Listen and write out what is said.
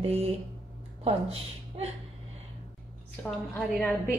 The punch. So I'm adding a bit